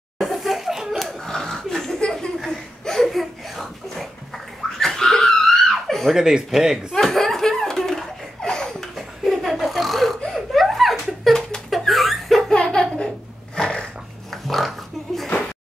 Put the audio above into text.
Look at these pigs.